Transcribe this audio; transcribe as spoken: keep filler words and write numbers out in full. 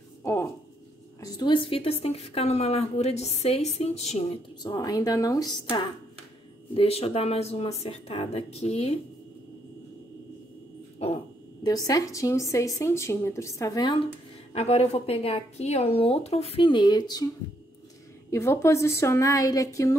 Ó, as duas fitas têm que ficar numa largura de seis centímetros, ó, ainda não está. Deixa eu dar mais uma acertada aqui. Ó, deu certinho seis centímetros, tá vendo? Agora, eu vou pegar aqui, ó, um outro alfinete e vou posicionar ele aqui no